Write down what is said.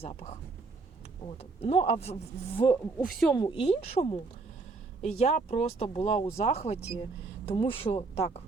Запах. От. Ну, а у всьому іншому я просто була у захваті, тому що так,